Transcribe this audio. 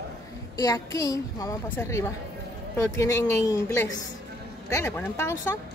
Y aquí, vamos a pasar arriba, lo tienen en inglés. Ok, le ponen pausa.